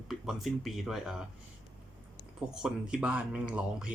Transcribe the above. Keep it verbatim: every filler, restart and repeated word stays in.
วันสิ้นปีด้วยเออ พวกคนที่บ้านแม่งร้องเพลง